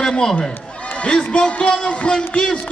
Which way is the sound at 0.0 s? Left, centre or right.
Centre.